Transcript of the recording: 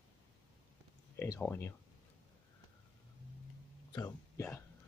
It is hot in here. So, yeah.